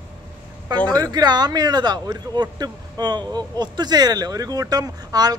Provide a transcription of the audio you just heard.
ഒരു ഗ്രാമീണത, ഒരു ഒത്തുചേരല്, ഒരു കൂട്ടം.